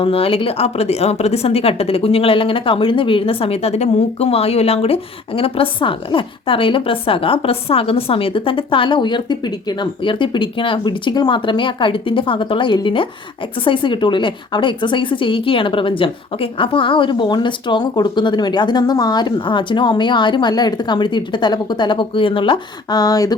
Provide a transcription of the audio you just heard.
അല്ലെങ്കിൽ ആ പ്രതിസന്ധി ഘട്ടത്തിൽ കുഞ്ഞുങ്ങളെല്ലാം ഇങ്ങനെ കമിഴ്ന്ന് വീഴുന്ന സമയത്ത് അതിൻ്റെ മൂക്കും വായും എല്ലാം കൂടി അങ്ങനെ പ്രസ്സാകുക അല്ലേ, തറയിൽ പ്രസ്സാകുക. ആ പ്രസ്സാകുന്ന സമയത്ത് തൻ്റെ തല ഉയർത്തി പിടിക്കണം. പിടിച്ചെങ്കിൽ മാത്രമേ ആ കഴുത്തിൻ്റെ ഭാഗത്തുള്ള എല്ലിന് എക്സസൈസ് കിട്ടുള്ളൂ അല്ലേ. അവിടെ എക്സസൈസ് ചെയ്യിക്കുകയാണ് പ്രപഞ്ചം. ഓക്കെ, അപ്പോൾ ആ ഒരു ബോണിന് സ്ട്രോങ് കൊടുക്കുന്നതിന് വേണ്ടി അതിനൊന്നും ആരും അച്ഛനോ അമ്മയോ ആരുമല്ല എടുത്ത് കമിഴ്ത്തി ഇട്ടിട്ട് തല പൊക്ക് തല പൊക്ക് എന്നുള്ള ഇത്.